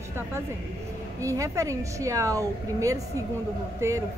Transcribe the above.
Está fazendo. E referente ao primeiro e segundo roteiro,